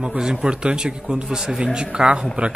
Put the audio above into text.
Uma coisa importante é que quando você vem de carro para